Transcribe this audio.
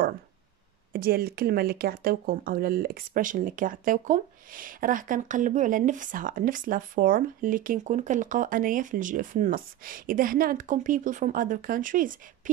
ديال الكلمة اللي كيعطيوكم أو ال expression اللي كيعطيوكم، راه كنقلبوا على نفسها، نفس la forme اللي كنكون كنلقاو انايا في النص. إذا هنا عندكم people from other countries.